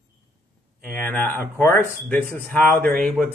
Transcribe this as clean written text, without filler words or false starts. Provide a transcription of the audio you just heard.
And of course, this is how they're able